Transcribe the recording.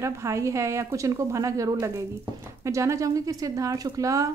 भाई है या कुछ, इनको भनक ज़रूर लगेगी। मैं जानना चाहूँगी कि सिद्धार्थ शुक्ला।